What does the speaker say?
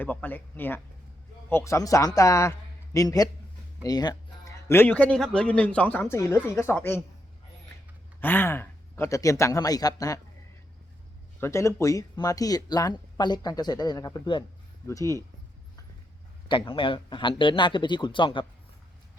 บอกป้าเล็กนี่ฮะ633ตานินเพชรนี่ฮะเหลืออยู่แค่นี้ครับเหลืออยู่1 2 3 4เหลือ4กระสอบเอง ก็จะเตรียมสั่งเข้ามาอีกครับนะฮะ สนใจเรื่องปุ๋ยมาที่ร้านป้าเล็กการเกษตรได้เลยนะครับ เพื่อนๆอยู่ที่ แก่งหางแมวหันเดินหน้าขึ้นไปที่ขุนซ่องครับ